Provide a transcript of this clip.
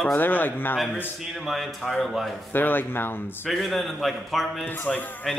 Bro, they were like mountains. I've ever seen in my entire life. They were like mountains. Bigger than like apartments, like anything.